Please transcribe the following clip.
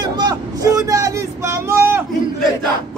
Mò, jounalis pa mò. Leta.